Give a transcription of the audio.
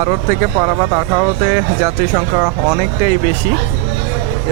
12 থেকে পারাবাত 18-তে যাত্রী সংখ্যা অনেকটাই বেশি।